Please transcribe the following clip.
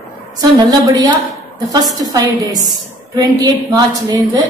So நல்லபடியா the first 5 days 28 மார்ச்லேருந்து.